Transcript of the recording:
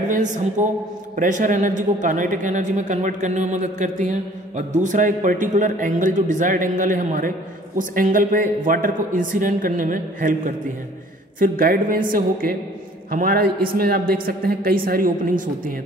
Veins हमको pressure energy को kinetic energy में कन्वर्ट करने में मदद करती हैं और दूसरा एक पर्टिकुलर एंगल जो डिजायर्ड एंगल है हमारे, उस एंगल पे वाटर को इंसिडेंट करने में हेल्प करती हैं। फिर गाइड वेन्स से होके हमारा इसमें आप देख सकते हैं कई सारी ओपनिंग्स होती हैं।